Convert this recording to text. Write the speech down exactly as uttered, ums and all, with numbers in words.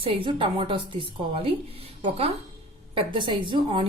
Size tomatoes తీసుకోవాలి. ఒక పెద్ద సైజు ఆనియన్.